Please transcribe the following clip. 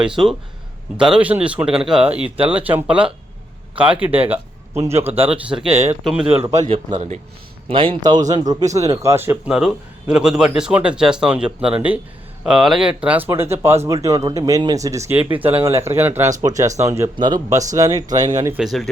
వయసు. ధర విషయం తీసుకుంటే కనుక ఈ తెల్ల చెంపల కాకి డేగ పుంజు యొక్క ధర వచ్చేసరికి 9,000 రూపాయలు చెప్తున్నారండి. 9,000 రూపీస్కి దీని కాస్ట్ చెప్తున్నారు. దీనిలో కొద్దిపాటి డిస్కౌంట్ అయితే చేస్తామని చెప్తున్నారండి. అలాగే ట్రాన్స్పోర్ట్ అయితే పాసిబిలిటీ ఉన్నటువంటి మెయిన్ మెయిన్ సిటీస్కి ఏపీ, తెలంగాణ ఎక్కడికైనా ట్రాన్స్పోర్ట్ చేస్తామని చెప్తున్నారు. బస్ కానీ ట్రైన్ కానీ ఫెసిలిటీ.